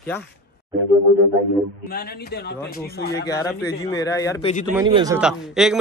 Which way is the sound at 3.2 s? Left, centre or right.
Centre.